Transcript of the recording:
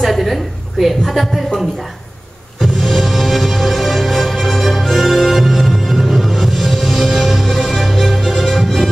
자들은 그에 화답할 겁니다.